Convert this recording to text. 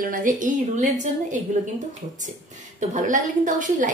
না যে এই রুলের জন্য এগুলো কিন্তু হচ্ছে। তো ভালো লাগলে কিন্তু অবশ্যই লাইক।